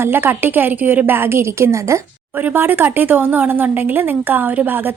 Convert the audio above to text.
നല്ല കട്ടിക്കായിരിക്കും ഈ ഒരു ബാഗ് ഇരിക്കുന്നത്. ഒരുപാട് കട്ടി തോന്നുവാണെന്നുണ്ടെങ്കിൽ നിങ്ങൾക്ക് ആ ഒരു ഭാഗത്ത്